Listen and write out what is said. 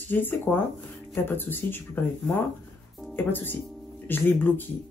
J'ai dit, c'est quoi? Il n'y a pas de souci, tu peux parler avec moi. Il n'y a pas de souci. Je l'ai bloqué.